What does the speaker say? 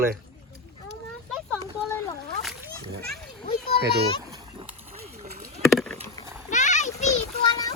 เลย เอามาได้สองตัวเลยเหรอ อุ้ยตัว ให้ดู ได้สี่ตัวแล้ว